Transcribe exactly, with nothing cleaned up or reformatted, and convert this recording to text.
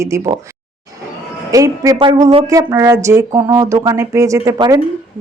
দিব। এই পেপারগুলোকে আপনারা যে কোনো দোকানে পেয়ে যেতে পারেন।